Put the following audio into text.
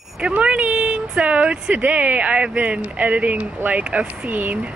Good morning! So today I've been editing like a fiend.